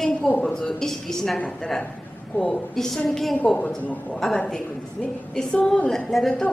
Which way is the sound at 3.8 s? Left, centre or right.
Left.